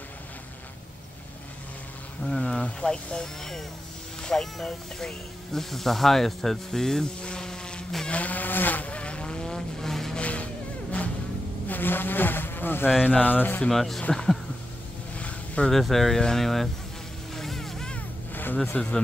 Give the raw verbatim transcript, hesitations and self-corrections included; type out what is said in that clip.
And, uh, Flight mode two. Flight mode three. This is the highest head speed. Okay, no, that's too much. For this area anyways. So this is the